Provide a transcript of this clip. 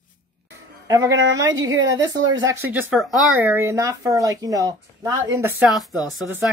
And we're going to remind you here that this alert is actually just for our area, not for, like, you know, not in the south, though. So this is